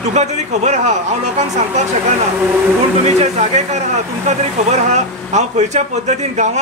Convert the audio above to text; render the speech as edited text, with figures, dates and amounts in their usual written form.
तुका तरी खबर आहा, हांव लोकांक सांगपाक शकना, पूण तुमी जे जागेकार आहा तुमकां तरी खबर आहा हांव खंयच्या पद्दतीन गांवां.